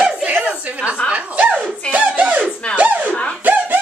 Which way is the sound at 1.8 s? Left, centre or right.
Right.